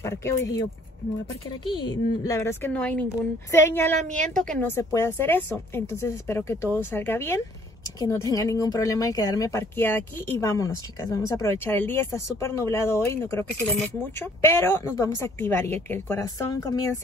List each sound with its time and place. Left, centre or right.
0.0 s speech: centre
1.7 s speech: centre
4.0 s a woman's voice: right
4.3 s speech: centre